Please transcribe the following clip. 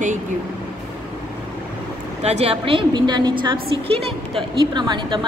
થઈ ગયું. તો આજે આપણે ભીંડાની છાપ શીખીને, તો એ પ્રમાણે તમારે.